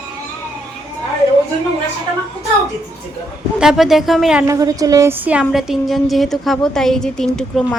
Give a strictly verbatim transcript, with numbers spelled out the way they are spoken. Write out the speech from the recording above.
আর ওই জন্য ওনার সাথে আমার কোথাও যেতে ইচ্ছে করে না। তারপর দেখো আমি রান্নাঘরে চলে এসেছি। আমরা তিনজন যেহেতু খাবো, তাই এই যে তিন টুকরো মাছ।